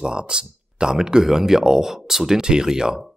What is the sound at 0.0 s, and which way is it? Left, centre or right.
Speech, right.